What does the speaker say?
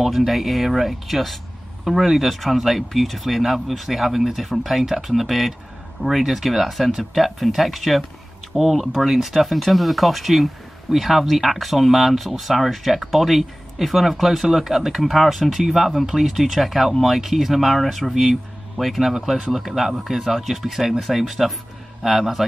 Modern day era. It just really does translate beautifully, and obviously having the different paint apps and the beard really does give it that sense of depth and texture. All brilliant stuff. In terms of the costume, we have the Axon Man sort of Sarajek body. If you want to have a closer look at the comparison to that, then please do check out my Kizna Marinus review, where you can have a closer look at that, because I'll just be saying the same stuff as I